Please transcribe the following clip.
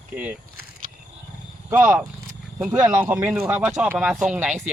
โอเค ก็เพื่อนๆลองคอมเมนต์ดูครับว่าชอบประมาณทรงไหนเสียง